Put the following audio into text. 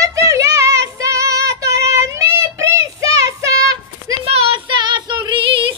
Traviesa, tú eres mi princesa, de hermosa sonrisa.